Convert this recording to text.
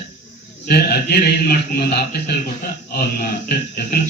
ಅರ್ಜಿ ರೈಸ್ ಮಾಡ್ಕೊಂಡ್ಬಂದು ಆಫೀಸಲ್ಲಿ ಕೊಟ್ಟರೆ ಅವ್ರನ್ನ ಹೆಸರು.